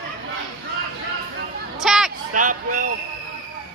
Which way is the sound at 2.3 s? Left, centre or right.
Centre.